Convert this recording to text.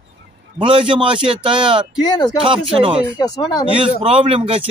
مُلٲزِم آسہِ ہے تیار، کِہیٖنۍ حظ، تھپھ ژھٕنوس۔ ییٖژ پرابلم گژھِ۔